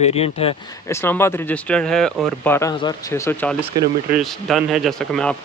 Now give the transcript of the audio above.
Variant है, Islamabad registered है और 12,640 किलोमीटर डन है, जैसा कि मैं आपको।